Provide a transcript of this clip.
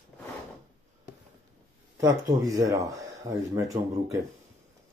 Tak to vyzerá aj s mečom v ruke.